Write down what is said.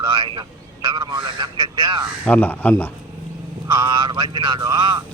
ఆయన చంద్రమౌళి మెసకొచ్చా. అన్న అన్న. ఆడ వచ్చినాడు.